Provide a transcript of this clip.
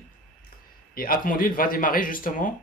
Et AppModule va démarrer justement.